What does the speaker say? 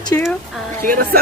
You.